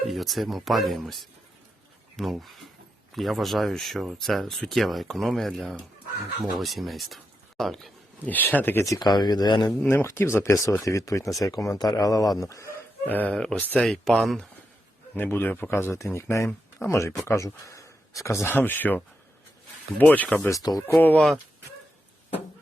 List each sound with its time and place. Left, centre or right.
0.1 s speech: centre
8.3 s speech: left
9.0 s speech: left
9.8 s speech: left
13.1 s speech: left
13.8 s speech: centre
15.1 s speech: left
18.4 s speech: left
20.0 s speech: left
20.5 s speech: left
20.8 s speech: left